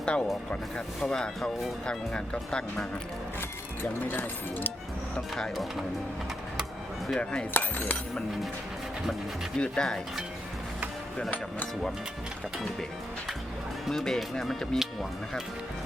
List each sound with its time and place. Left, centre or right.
0.0 s speech: centre
4.1 s speech: left
5.1 s speech: centre
7.2 s speech: centre
7.5 s speech: left
9.6 s speech: centre
13.8 s speech: centre